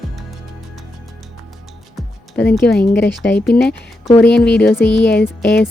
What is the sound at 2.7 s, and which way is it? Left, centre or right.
Speech, left.